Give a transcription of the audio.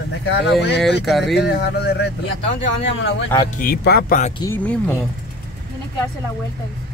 En el carril. ¿Y hasta dónde damos la vuelta? Aquí, papá, aquí mismo. Tiene que darse la vuelta.